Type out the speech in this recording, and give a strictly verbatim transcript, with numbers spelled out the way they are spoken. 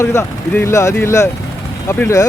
தான், இது இல்லை அது இல்லை அப்படின்ற.